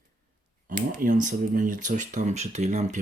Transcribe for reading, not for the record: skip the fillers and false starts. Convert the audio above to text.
O, i on sobie będzie coś tam przy tej lampie.